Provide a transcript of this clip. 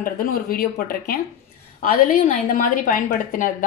பண்ணுறதுன்னு ஒரு வீடியோ போட்டிருக்கேன். அதுலேயும் நான் இந்த மாதிரி பயன்படுத்தினது.